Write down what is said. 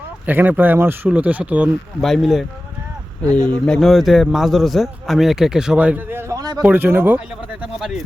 এখানে প্রায় আমার 16 থেকে 17 জন ভাই মিলে এই মেঘনা নদীতে মাছ ধরেছে। আমি একে একে সবাই পরিচয় নেব।